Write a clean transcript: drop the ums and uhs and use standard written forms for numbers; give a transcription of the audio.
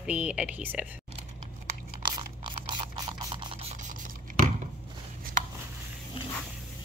The adhesive.